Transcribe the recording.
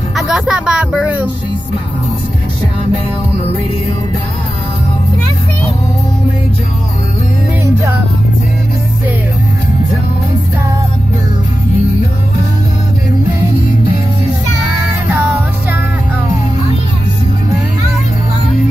I got that by a broom. She smiles, shine down the radio dial. Can I see? Homemade jar, lemon drop, take a sip. Don't stop, girl. You know I love it when you dance. Shine on, shine on. Oh, yeah.